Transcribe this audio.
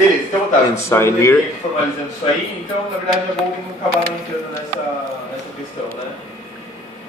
Beleza, então tá. Inside here. Formalizando isso aí, então na verdade a Golden não acabaram entrando nessa questão, né?